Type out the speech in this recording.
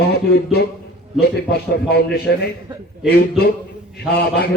মহতি উদ্যোগ লতিফ মাস্টার ফাউন্ডেশনে এই উদ্যোগ সারা।